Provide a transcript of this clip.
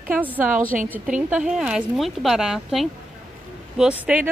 Casal, gente, R$ 30, muito barato, hein? Gostei.